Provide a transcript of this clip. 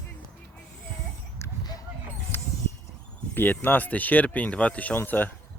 15 sierpień.